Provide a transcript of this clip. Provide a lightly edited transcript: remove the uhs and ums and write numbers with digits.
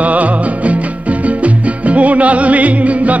Una linda.